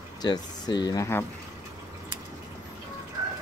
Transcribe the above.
74นะครับ